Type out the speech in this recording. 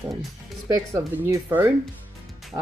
Specs of the new phone.